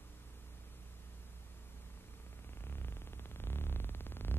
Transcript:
(no speech)